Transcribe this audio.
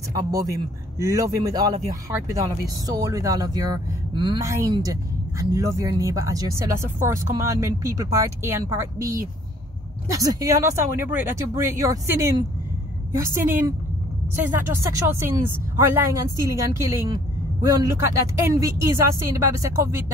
Above him. Love him with all of your heart, with all of your soul, with all of your mind, and love your neighbor as yourself. That's the first commandment, people, part A and part B. You understand? When you break that, you break, you're sinning. You're sinning. So it's not just sexual sins or lying and stealing and killing. We don't look at that. Envy is a sin. The Bible says covet.